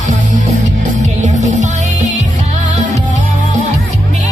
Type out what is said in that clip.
ก็อยากจะไปหาหมอ